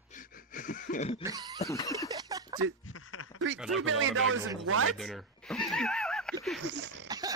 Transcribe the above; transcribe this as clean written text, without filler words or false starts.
$3 million in what? Dinner.